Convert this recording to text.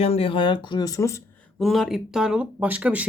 Diye hayal kuruyorsunuz. Bunlar iptal olup başka bir şey.